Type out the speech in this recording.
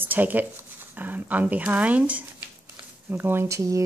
Take it on behind. I'm going to